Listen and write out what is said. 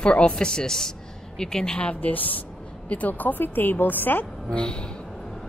For offices, you can have this little coffee table set.